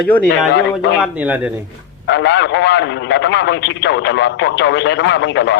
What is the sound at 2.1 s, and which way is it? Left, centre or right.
A man's voice, left.